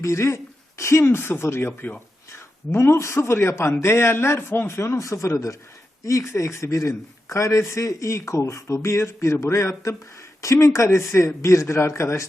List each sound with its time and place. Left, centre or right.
0.0 s a man's voice: left